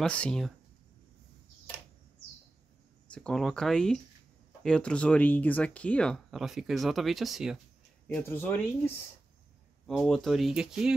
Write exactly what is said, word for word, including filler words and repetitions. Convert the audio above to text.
Assim, ó. Você coloca aí, entre os O-rings aqui, ó, ela fica exatamente assim, ó. Entre os O-rings, ó, o outro O-ring aqui.